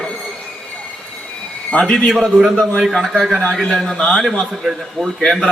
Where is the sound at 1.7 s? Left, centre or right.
Left.